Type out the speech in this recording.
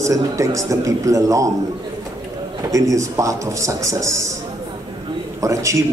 Takes the people along in his path of success or achievement.